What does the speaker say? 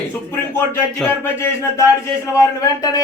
Supreme court judge గారిపై చేసిన దాడి చేసిన వారిని వెంటనే.